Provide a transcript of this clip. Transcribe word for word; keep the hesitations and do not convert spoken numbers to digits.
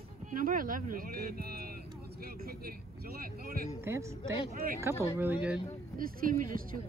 Number eleven is good. They have, they have a couple really good. This team is just too